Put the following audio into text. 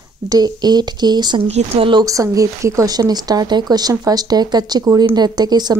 Day 8 के संगीत व लोक संगीत के क्वेश्चन स्टार्ट है। क्वेश्चन फर्स्ट है, कच्ची घोड़ी नृत्य के समय।